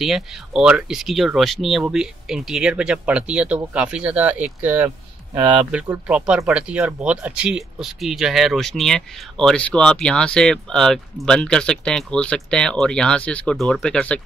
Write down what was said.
है। और इसकी जो रोशनी है वो भी इंटीरियर पे जब पड़ती है तो वो काफ़ी ज़्यादा एक बिल्कुल प्रॉपर पड़ती है और बहुत अच्छी उसकी जो है रोशनी है। और इसको आप यहाँ से बंद कर सकते हैं, खोल सकते हैं और यहाँ से इसको डोर पे कर सकते।